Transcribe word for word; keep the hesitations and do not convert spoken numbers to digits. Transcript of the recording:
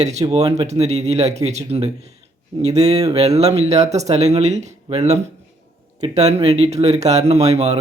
അരിച്ചു പോകാൻ പറ്റുന്ന രീതിയിലാക്കി വെച്ചിട്ടുണ്ട്. ഇത് വെള്ളമില്ലാത്ത സ്ഥലങ്ങളിൽ വെള്ളം കിട്ടാൻ വേണ്ടിയിട്ടുള്ളൊരു കാരണമായി മാറും.